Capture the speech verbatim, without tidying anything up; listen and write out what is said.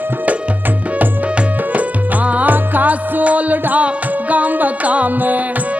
हाँ खासोलड़ा गांव बता मैं।